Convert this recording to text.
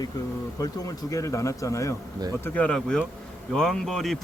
그 벌통을 두 개를 나눴잖아요. 네. 어떻게 하라고요? 여왕벌이.